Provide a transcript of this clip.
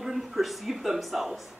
Perceive themselves.